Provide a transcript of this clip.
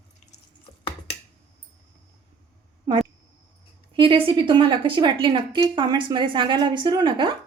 ही recipe तुम्हाला कशी वाटली नक्की कॉमेंट्समध्ये सांगायला विसरू नका.